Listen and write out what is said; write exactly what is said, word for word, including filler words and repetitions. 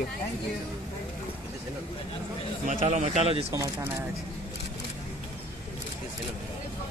मचा लो मचा लो जिसको मचाना है आज।